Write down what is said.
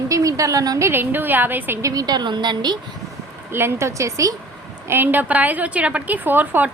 సెంటీమీటర్ల నుండి 250 సెంటీమీటర్లు ఉందండి లెంత్ వచ్చేసి. అండ్ ప్రైస్ వచ్చేటప్పటికి 440.